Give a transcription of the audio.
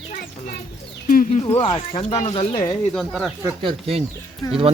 ಇದು ಆ ಚಂದನದಲ್ಲೇ ಇದೊಂಥರ ಸ್ಟ್ರಕ್ಚರ್ ಚೇಂಜ್ ಇದು.